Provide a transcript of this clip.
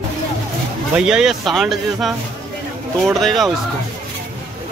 भैया ये सांड जैसा तोड़ देगा उसको।